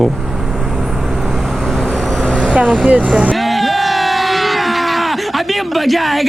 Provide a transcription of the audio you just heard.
কেন, কি হয়েছে? अभी मजा आएगा।